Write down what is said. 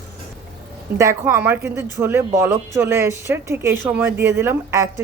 দেখো আমার কিন্তু ঝোলে বলক চলে এসছে। ঠিক এই সময় দিয়ে দিলাম একটা